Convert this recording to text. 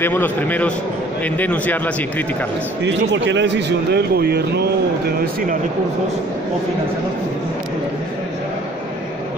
Seremos los primeros en denunciarlas y en criticarlas. Ministro, ¿por qué la decisión del gobierno de no destinar recursos o financiar las políticas?